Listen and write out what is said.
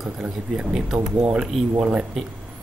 ຂ້ອຍກຳລັງເຮັດວຽກນີ້ ຕົວ e-wallet ນີ້.